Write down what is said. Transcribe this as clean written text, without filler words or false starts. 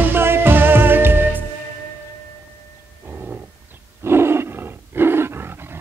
My back.